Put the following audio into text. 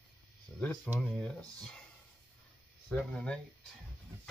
So this one is 7 and 8.